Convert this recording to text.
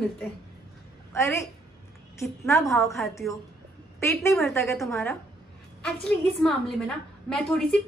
मिलते हैं। अरे कितना भाव खाती हो, पेट नहीं भरता क्या तुम्हारा? एक्चुअली इस मामले में ना मैं थोड़ी सी।